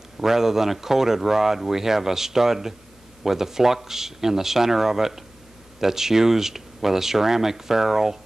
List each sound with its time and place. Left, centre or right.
0.2 s speech: centre